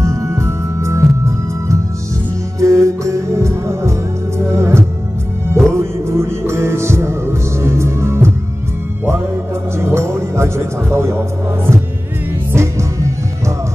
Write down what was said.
世界在打听，无有你的消息，我的感情予你来全场都有。